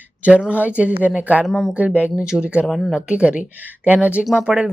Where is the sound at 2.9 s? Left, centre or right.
Right.